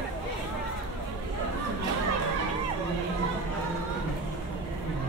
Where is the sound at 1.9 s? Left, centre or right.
Right.